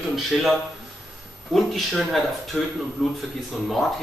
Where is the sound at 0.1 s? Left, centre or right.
Centre.